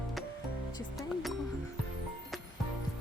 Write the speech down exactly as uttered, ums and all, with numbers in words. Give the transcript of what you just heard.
Чистенько.